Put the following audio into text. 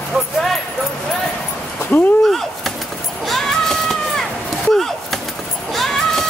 Go Jack! Go Jack!